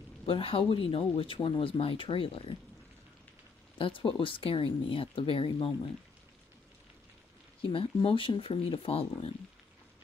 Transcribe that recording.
But how would he know which one was my trailer? That's what was scaring me at the very moment. He motioned for me to follow him.